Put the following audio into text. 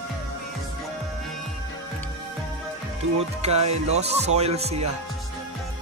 Tungod kay lost soil siya.